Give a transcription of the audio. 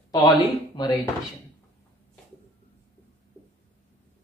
Polymerization.